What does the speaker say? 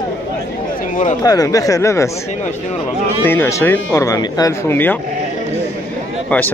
أهلا بخير لاباس. 22 و400 1120.